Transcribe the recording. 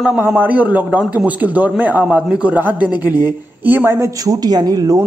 Corona महामारी और lockdown के मुश्किल दौर में आम आदमी को राहत देने के लिए ईएमआई में छूट यानी लोन।